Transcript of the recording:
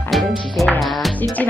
얼른 드세요. 찝찝.